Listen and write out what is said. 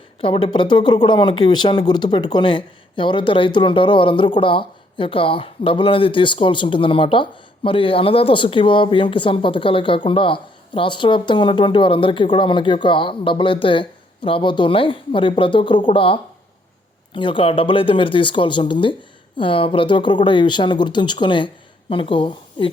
కాబట్టి ప్రతి ఒక్కరు కూడా మనకి ఈ విషయాన్ని గుర్తుపెట్టుకొని ఎవరైతే రైతులు ఉంటారో వారందరూ కూడా ఈ యొక్క డబ్బులు అనేది తీసుకోవాల్సి ఉంటుందన్నమాట. మరి అన్నదాత సుఖీభవ, పిఎం కిసాన్ పథకాలే కాకుండా రాష్ట్ర వ్యాప్తంగా ఉన్నటువంటి వారందరికీ కూడా మనకి యొక్క డబ్బులు అయితే రాబోతున్నాయి. మరి ప్రతి ఒక్కరు కూడా ఈ యొక్క డబ్బులు అయితే మీరు తీసుకోవాల్సి ఉంటుంది. ప్రతి ఒక్కరు కూడా ఈ విషయాన్ని గుర్తుంచుకొని మనకు ఈ.